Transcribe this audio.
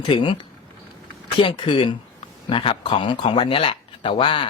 ถึง เที่ยงคืน นะครับของวันนี้แหละ แต่ว่า